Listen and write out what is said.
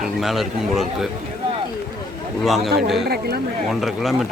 மேலே இருக்கும் போல இருக்குது. உள்வாங்க வேண்டியது 1.5 கிலோமீட்டர்.